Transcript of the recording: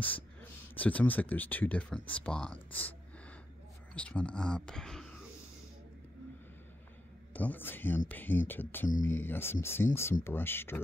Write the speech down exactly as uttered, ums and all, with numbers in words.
So it's almost like there's two different spots. First one up. That looks hand-painted to me. Yes, I'm seeing some brush strokes.